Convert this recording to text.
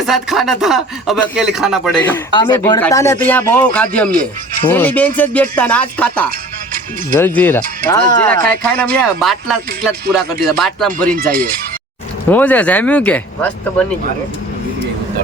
साथ खाना था, अब अकेले खाना पड़ेगा. અમે ભણતા ને ત્યાં બહુ ખાધી અમે. પેલી બેન્ચ જ બેઠતા ને આજ ખાતા. જલજીરા. જીરા ખાઈ ખાઈને અમે બાટલા કેટલા પૂરા કરી દીધા, બાટલામાં ભરીને જઈએ. હું છે, જામ્યું કે? મસ્ત બની ગયું.